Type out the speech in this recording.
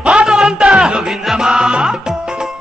పాటలంట. విందమా.